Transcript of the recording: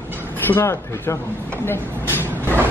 추가되죠? 네.